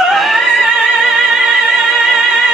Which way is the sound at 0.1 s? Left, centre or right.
Centre.